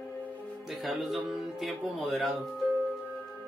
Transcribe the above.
Dejarlos de un tiempo moderado.